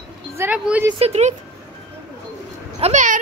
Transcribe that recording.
जरा पूछ इससे ट्रुथ। अबे।